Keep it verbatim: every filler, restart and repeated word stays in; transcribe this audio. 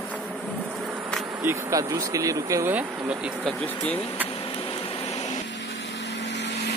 ईख का जूस के लिए रुके हुए हैं हम लोग, ईख का जूस पियेंगे।